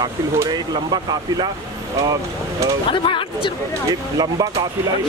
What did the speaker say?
दाखिल हो रहे हैं। एक लंबा काफिला।